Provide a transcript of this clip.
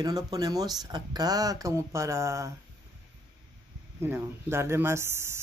No lo ponemos acá como para, darle más.